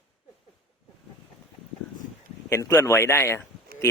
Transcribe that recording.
เห็นเคลื่อนไหวได้อะ